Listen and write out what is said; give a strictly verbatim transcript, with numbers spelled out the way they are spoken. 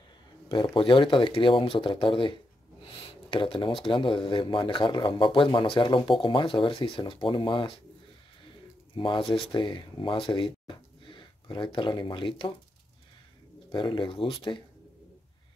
Pero pues ya ahorita de cría vamos a tratar de, que la tenemos criando, de, de manejarla, va pues manosearla un poco más, a ver si se nos pone más, más este, más sedita. Pero ahí está el animalito. Espero les guste.